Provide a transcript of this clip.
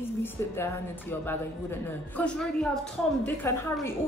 Easily slip their hand into your bag and you wouldn't know. Because you already have Tom, Dick and Harry all